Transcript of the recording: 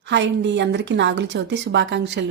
Hi అండి, అందరికీ నాగుల చవితి శుభాకాంక్షలు.